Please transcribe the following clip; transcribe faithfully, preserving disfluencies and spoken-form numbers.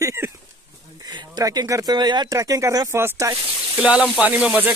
Trekking करते हुए यार, ट्रैकिंग कर रहे हैं फर्स्ट टाइम। फिलहाल हम पानी में मजे।